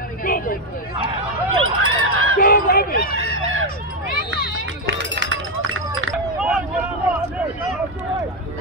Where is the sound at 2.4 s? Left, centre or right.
Left.